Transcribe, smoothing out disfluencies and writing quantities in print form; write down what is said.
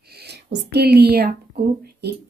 उसके लिए आपको एक